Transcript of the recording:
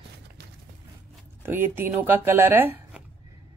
तो ये तीनों का कलर है।